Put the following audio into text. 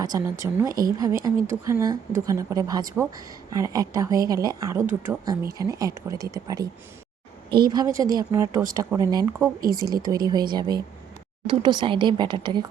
বাঁচানোর জন্য এইভাবে আমি দুখানা দুখানা করে ভাজবো, আর একটা হয়ে গেলে আরও দুটো আমি এখানে অ্যাড করে দিতে পারি। এইভাবে যদি আপনারা টোস্টটা করে নেন খুব ইজিলি তৈরি হয়ে যাবে। দুটো সাইডে ব্যাটারটাকে।